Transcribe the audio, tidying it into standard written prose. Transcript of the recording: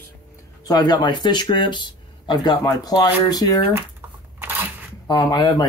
So I've got my Fishgrips, I've got my pliers here. I have my